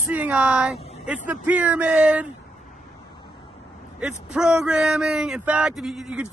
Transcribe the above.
Seeing eye. It's the pyramid. It's programming. In fact, if you could.